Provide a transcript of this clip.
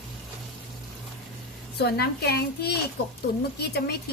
ส่วนน้ำแกงที่กบตุ๋นเมื่อกี้จะไม่ทิ้ง